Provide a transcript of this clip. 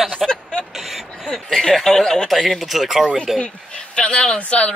Yeah, I want that handle to the car window. Found that on the side of the